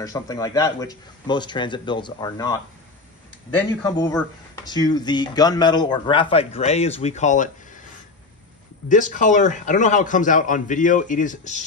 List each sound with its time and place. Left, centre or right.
0.0 s speech: centre
3.8 s speech: centre
8.8 s a man's voice: left